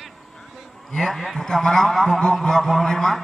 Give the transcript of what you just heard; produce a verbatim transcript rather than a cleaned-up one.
Ya, kita malam punggung dua puluh lima.